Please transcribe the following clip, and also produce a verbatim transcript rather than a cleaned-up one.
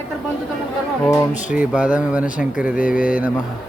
ಓಂ ಶ್ರೀ ಬಾದಾಮಿ ಬನಶಂಕರಿ ದೇವಿಯೇ ನಮಃ.